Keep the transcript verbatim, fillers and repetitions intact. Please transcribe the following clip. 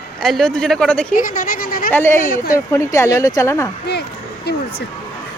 Hello দুজনে করো দেখি। হ্যালো, এই তোর ফোন একটু হ্যালো হ্যালো চালা না। কি বলছো?